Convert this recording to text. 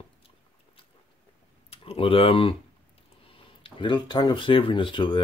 But a little tang of savouriness to it there.